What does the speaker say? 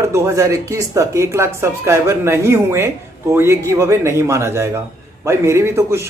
2021 तक 1 लाख सब्सक्राइबर नहीं हुए तो ये गिव अवे नहीं माना जाएगा। भाई मेरी भी तो कुछ